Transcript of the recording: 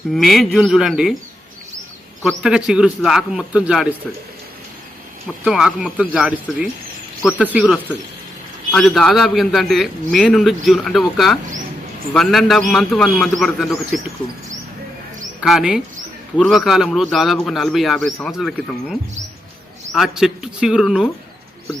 May June చూడండి, కొత్తగా చిగురుస్తుంది, ఆకు మొత్తం జాడిస్తుంది, మొత్తం ఆకు మొత్తం జాడిస్తుంది, కొత్త చిగురు వస్తుంది. అది దాదాపు ఎంత అంటే మే నుండి జూన్ అంటే ఒక 1.5 మంత్ 1 మంత్ పడుతుంది ఒక చెట్టుకు. కానీ పూర్వకాలంలో దాదాపు ఒక 40-50 సంవత్సరాల క్రితము ఆ చెట్టు చిగురును.